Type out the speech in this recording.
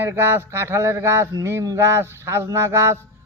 গাছ, কাঁঠালের গাছ, নিম গাছ, সাজনা গাছ।